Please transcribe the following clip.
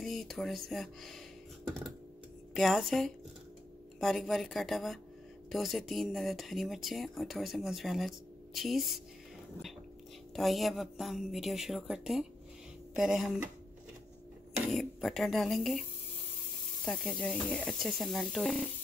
थोड़ा सा प्याज है बारीक बारीक काटा हुआ, 2 से 3 अदद हरी मिर्चें और थोड़ा सा मोज़रेला चीज़। तो आइए अब अपना हम वीडियो शुरू करते हैं। पहले हम ये बटर डालेंगे ताकि जो है ये अच्छे से मेल्ट हो।